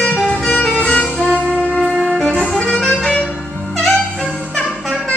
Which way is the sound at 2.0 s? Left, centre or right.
Centre.